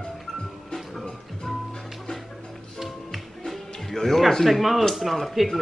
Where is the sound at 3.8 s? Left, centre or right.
Centre.